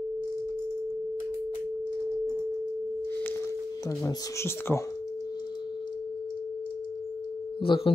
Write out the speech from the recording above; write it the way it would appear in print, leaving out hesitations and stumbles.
Tak więc wszystko zakończone.